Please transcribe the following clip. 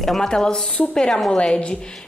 É uma tela Super AMOLED.